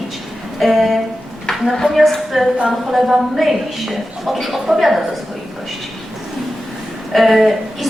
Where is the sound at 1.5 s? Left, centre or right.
Centre.